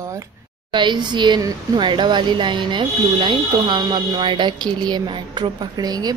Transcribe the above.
और गाइस ये नोएडा वाली लाइन है, ब्लू लाइन, तो हम अब नोएडा के लिए मेट्रो पकड़ेंगे।